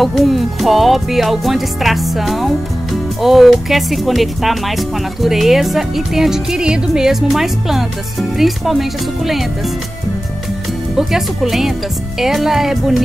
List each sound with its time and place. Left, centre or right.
0.0 s music: centre
11.0 s music: centre